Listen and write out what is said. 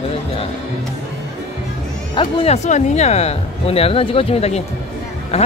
A kuu ña su'a ni ña uni a ra na nchiko chuun ta ki. Ajá.